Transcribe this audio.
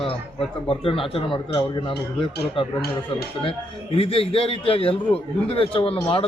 Birthday ಆಚರಣೆ ಮಾಡ್ತಾರೆ. ಅವರಿಗೆ ನಾನು ಹೃದಯಪೂರ್ವಕ ಅಭಿನಂದನೆ ಸಲ್ಲಿಸ್ತೇನೆ. ಇದೇ ರೀತಿಯಾಗಿ ಎಲ್ಲರೂ ದುಂದು ವೆಚ್ಚವನ್ನು.